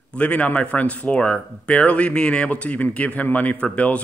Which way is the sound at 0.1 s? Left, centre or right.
Left.